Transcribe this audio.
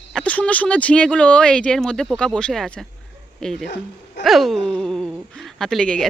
এত সুন্দর সুন্দর ঝিঙেগুলো এই যে এর মধ্যে পোকা বসে আছে, এই দেখুন, ও হাতে লেগে গেছে।